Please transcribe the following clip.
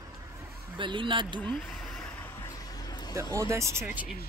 Berliner Dom, the oldest church in